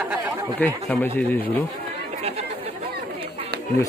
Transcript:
Oke, sampai sini dulu. News.